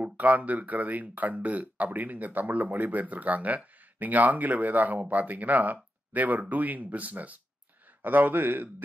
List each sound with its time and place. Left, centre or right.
0.0 s speech: right